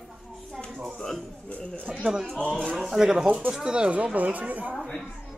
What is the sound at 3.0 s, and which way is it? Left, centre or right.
Speech, centre.